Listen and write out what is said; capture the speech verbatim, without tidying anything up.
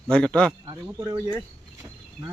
বাইরের কাঠটা। আরে উপরে ওই যে।